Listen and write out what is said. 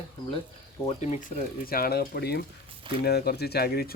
നമ്മൾ പോട്ടി മിക്സർ, ചാണകപ്പൊടിയും പിന്നെ കുറച്ച് ചകിരി.